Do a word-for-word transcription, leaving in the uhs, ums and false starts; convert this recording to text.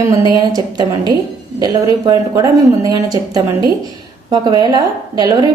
ముందుగానే చెప్తామండి. Delivery point కూడా మేము ముందుగానే చెప్తామండి. ఒకవేళ డెలివరీ.